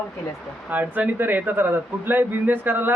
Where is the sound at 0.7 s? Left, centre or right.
Right.